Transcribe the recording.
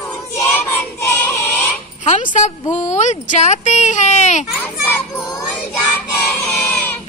ऊंचे बनते हैं। हम सब भूल जाते हैं। हम सब भूल जाते हैं।